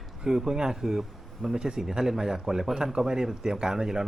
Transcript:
คือพูดง่ายๆคือมันไม่ใช่สิ่งที่ท่านเล่นมายากลเลยเพราะท่านก็ไม่ได้เตรียมการมาอยู่แล้ว